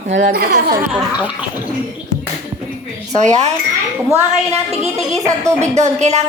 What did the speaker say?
Nalaglag ang cellphone ko. So, yan. Kumuha kayo ng tigi-tigi sa tubig doon. Kailangan